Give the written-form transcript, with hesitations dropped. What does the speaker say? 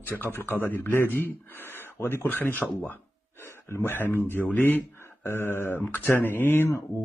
الثقة في القضاء ديال بلادي، وغادي يكون خير ان شاء الله. المحامين ديالي مقتنعين.